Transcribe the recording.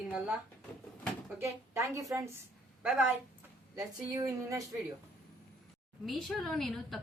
దీనివల్ల. Okay, thank you friends, bye bye, let's see you in next video. మీషోలో నేను.